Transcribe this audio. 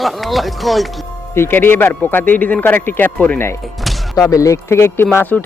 শিকারি এবার পোকা দিয়ে ডিজাইন করা একটি ক্যাপ পরে নেয়। তবে লেক থেকে একটি মাছ উঠে।